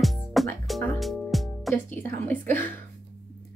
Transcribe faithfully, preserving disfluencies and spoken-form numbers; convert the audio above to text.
Like faff, just use a hand whisker.